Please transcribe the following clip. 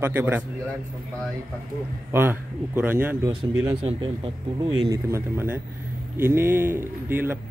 Pakai berapa? 29 sampai 40. Wah, ukurannya 29 sampai 40 ini teman-teman ya. Ini.